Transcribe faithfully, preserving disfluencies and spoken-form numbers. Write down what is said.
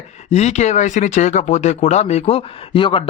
ఈ కేవైసీని చేయకపోతే కూడా మీకు ఈ యొక్క.